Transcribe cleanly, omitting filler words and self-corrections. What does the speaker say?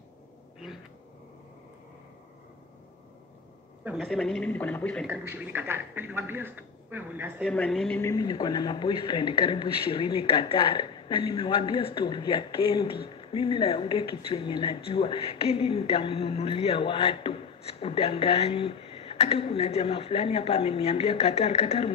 Wewe unasema nini? Mimi niko na maboyfriend karibu 20 Qatar. Na nimewaambia wewe unasema nini? Mimi niko na maboyfriend karibu 20 Qatar. Na nimewaambia story ya Kendi. Mimi naongea kitu yenye najua. Kendi nitamnunulia watu, sikudanganyi. Hata kuna jamaa fulani hapa ameniambia Qatar, Qatar.